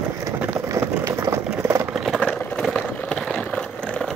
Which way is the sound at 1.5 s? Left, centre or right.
Right.